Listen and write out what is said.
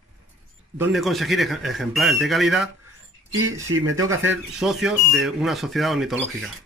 Dónde conseguir ejemplares de calidad y si me tengo que hacer socio de una sociedad ornitológica.